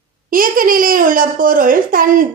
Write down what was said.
இயக்க நிலையில் உள்ள பொருள் தன்